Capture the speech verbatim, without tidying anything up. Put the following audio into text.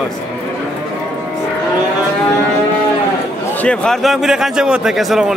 Shef, har doimgidek qancha bo'lyapti aka? Assalomu.